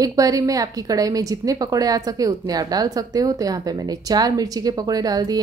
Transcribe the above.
एक बारी में आपकी कढ़ाई में जितने पकौड़े आ सके उतने आप डाल सकते हो। तो यहाँ पे मैंने 4 मिर्ची के पकौड़े डाल दिए।